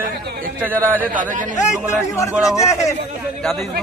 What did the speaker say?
Extra যারা আছে তাদেরকে নিয়ে ইস্টবেঙ্গলের টিম করা হোক, যাতে।